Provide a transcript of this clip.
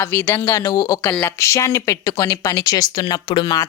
ఆ విధంగా నువ్వు ఒక లక్ష్యాన్ని పెట్టుకొని పనిచేస్తున్నప్పుడు.